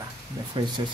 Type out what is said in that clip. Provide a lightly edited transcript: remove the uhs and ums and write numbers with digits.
Mes frères et sœurs.